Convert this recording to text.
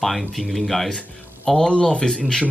Spine tingling, guys. All of his instruments.